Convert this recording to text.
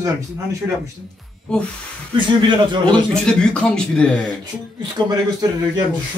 Vermiştin. Hani şöyle yapmıştın. Of. Üçünü birden atıyor arkadaşlar. Oğlum üçü de büyük kalmış bir de. Şu üst kameraya göstererek gelmiş.